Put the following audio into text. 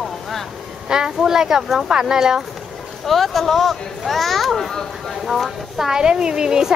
อ่ะพูดอะไรกับน้องฝันหน่อยเร็ว เออตลก อ้าว เนาะซ้ายได้มีวีวี.